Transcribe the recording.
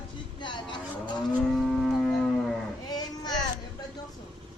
ঠিক না। এই মা।